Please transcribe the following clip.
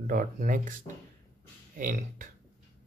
dot next int.